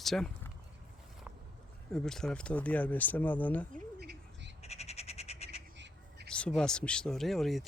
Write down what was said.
Öbür tarafta o diğer besleme alanı su basmıştı oraya. Orayı